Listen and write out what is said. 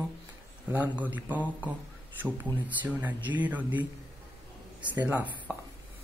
Largo di poco su punizione a giro di Stelaffa.